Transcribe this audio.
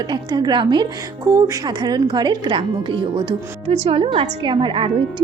একটা গ্রামের খুব সাধারণ ঘরের গ্রাম্য গৃহবধূ। তো চলো আজকে আমার আরও একটি